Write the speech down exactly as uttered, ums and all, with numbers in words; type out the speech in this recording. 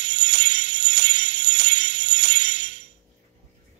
(no speech)